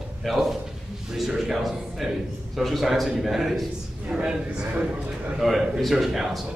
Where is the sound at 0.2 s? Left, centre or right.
Centre.